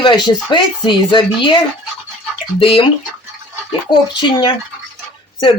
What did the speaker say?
Ваші спеції заб'є дим і копчення. Все.